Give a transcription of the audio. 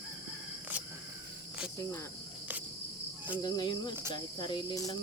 Kasi nga, hanggang ngayon nga, kahit sarili lang.